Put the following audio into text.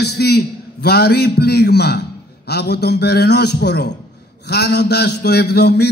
Βαρύ πλήγμα από τον περονόσπορο, χάνοντας το